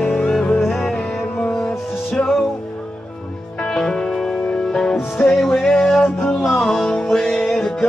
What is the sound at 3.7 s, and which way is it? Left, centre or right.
Music, centre.